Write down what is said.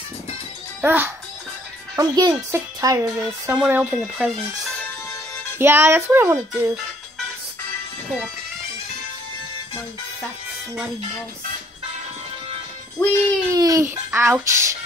Ugh. I'm getting sick and tired of this. I want to open the presents. Yeah, that's what I want to do. Pull up my fat slutty balls. Wee! Ouch.